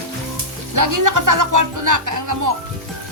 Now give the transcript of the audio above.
Laging nakasala kwarto na, kaya ang lamok.